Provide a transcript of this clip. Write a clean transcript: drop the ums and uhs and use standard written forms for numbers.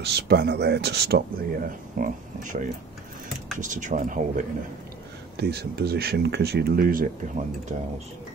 A spanner there to stop the, well, I'll show you, just to try and hold it in a decent position, because you'd lose it behind the dowels.